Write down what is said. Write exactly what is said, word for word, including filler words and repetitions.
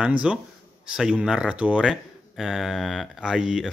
Sei un narratore, eh, hai